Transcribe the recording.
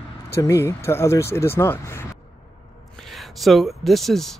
To me, to others, it is not. So this is